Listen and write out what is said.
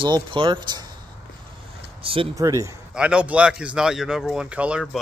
All parked, sitting pretty. I know black is not your number one color, but